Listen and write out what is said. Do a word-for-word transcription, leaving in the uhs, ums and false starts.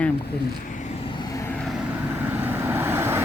น้ำขึ้น